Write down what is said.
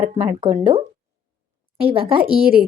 ಮಾಡಿಕೊಂಡು ಇವಾಗ ಈ ರೀತಿ.